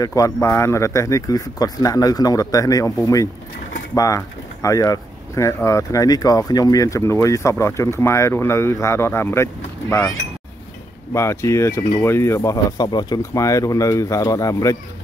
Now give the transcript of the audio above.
គាត់បានរទេះនេះគឺគាត់ស្នាក់នៅក្នុងរទេះនេះអំពូមីងបាទហើយថ្ងៃនេះក៏ខ្ញុំមានជំនួយសប្បុរសជនខ្មែររស់នៅសហរដ្ឋអាមេរិកបាទជាជំនួយរបស់សប្បុរសជនខ្មែររស់នៅសហរដ្ឋអាមេរិក។